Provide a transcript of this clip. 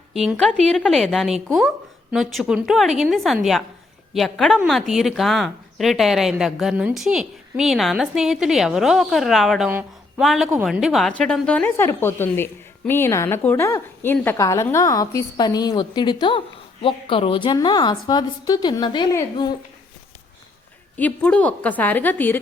ఇంకా తీరిక లేదా నీకు? నొచ్చుకుంటూ అడిగింది సంధ్య. ఎక్కడమ్మా తీరిక? రిటైర్ అయిన దగ్గర నుంచి మీ నాన్న స్నేహితులు ఎవరో ఒకరు రావడం, వాళ్లకు వండి వార్చడంతోనే సరిపోతుంది. మీ నాన్న కూడా ఇంతకాలంగా ఆఫీస్ పని ఒత్తిడితో ఒక్క రోజన్నా ఆస్వాదిస్తూ తిన్నదే లేదు. ఇప్పుడు ఒక్కసారిగా తీరిక.